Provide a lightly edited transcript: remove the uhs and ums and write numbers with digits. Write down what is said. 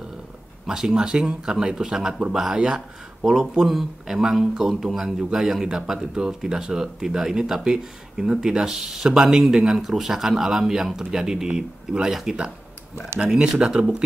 masing-masing karena itu sangat berbahaya. Walaupun emang keuntungan juga yang didapat itu tidak ini, tapi ini tidak sebanding dengan kerusakan alam yang terjadi di wilayah kita. Dan ini sudah terbukti.